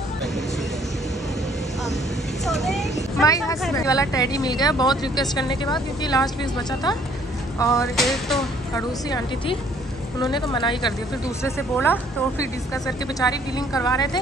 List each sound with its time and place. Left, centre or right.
2.6 s vehicle: centre
3.2 s speech: centre
7.5 s speech: centre
10.2 s speech: centre